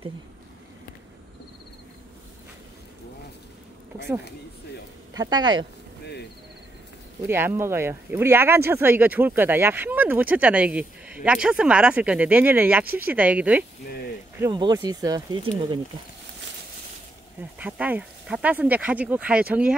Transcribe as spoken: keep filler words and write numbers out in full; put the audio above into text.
복숭아 다 따가요. 네. 우리 안 먹어요. 우리 약 안 쳐서 이거 좋을 거다. 약 한 번도 못 쳤잖아 여기. 네. 약 쳤으면 알았을 건데 내년에 약 칩시다 여기도. 네. 그러면 먹을 수 있어. 일찍 먹으니까. 다 따요. 다 따서 이제 가지고 가요. 정리.